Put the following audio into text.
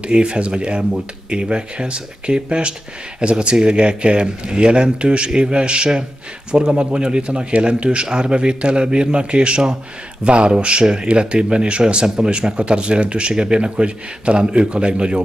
Évhez vagy elmúlt évekhez képest. Ezek a cégek jelentős éves forgalmat bonyolítanak, jelentős árbevétellel bírnak, és a város életében is olyan szempontból is meghatározó jelentőséggel bírnak, hogy talán ők a legnagyobb.